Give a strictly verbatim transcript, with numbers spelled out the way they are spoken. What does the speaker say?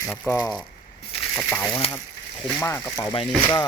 แล้วก็ กระเป๋านะครับ คุ้มมากกระเป๋าใบนี้ก็